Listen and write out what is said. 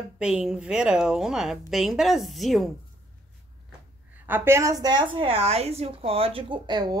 Bem verão, né? Bem Brasil. Apenas R$ 10 e o código é